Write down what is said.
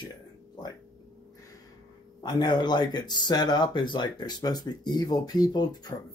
Like, I know, like, it's set up as like they're supposed to be evil people.